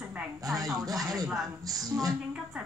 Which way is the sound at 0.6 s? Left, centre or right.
Right.